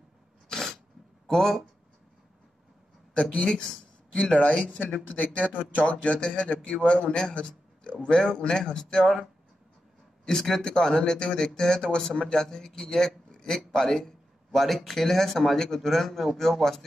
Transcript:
को तकिए की लड़ाई से लिप्त देखते हैं तो चौंक जाते हैं, जबकि वे उन्हें हंसते और इस कृत्य का आनंद लेते हुए देखते हैं तो वो समझ जाते हैं कि यह एक पारिवारिक खेल है। सामाजिक उद्धरण में उपयोग वास्तविक।